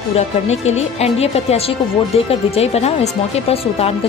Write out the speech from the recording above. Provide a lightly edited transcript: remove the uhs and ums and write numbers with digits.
पूरा करने के लिए एनडीए प्रत्याशी को वोट देकर विजयी बना। इस मौके पर सुल्तानगंज।